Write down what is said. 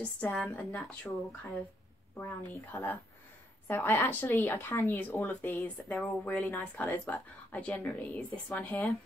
Just a natural kind of browny colour. So I can use all of these. They're all really nice colours, but I generally use this one here.